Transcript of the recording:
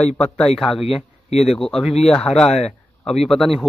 पत्ता ही खा गई है। ये देखो अभी भी ये हरा है, अब ये पता नहीं हो।